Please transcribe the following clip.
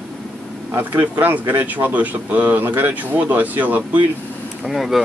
Открыв кран с горячей водой, чтобы на горячую воду осела пыль. Ну да.